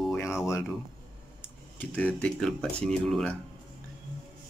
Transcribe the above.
Yang awal tu. Kita tackle part sini dulu lah.